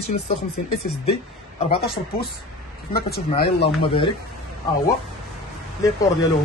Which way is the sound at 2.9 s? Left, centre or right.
Left.